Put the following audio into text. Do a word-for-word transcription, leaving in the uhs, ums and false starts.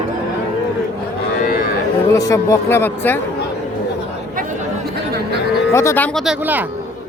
এগুলো সব বকনা বাচ্চা। কত দাম, কত এগুলা?